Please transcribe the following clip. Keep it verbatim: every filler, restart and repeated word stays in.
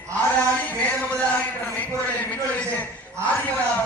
ஆராணி வேதமுதலாகின்ற மெய்ப்பொருளை மின்னொளி ஆதிபரா.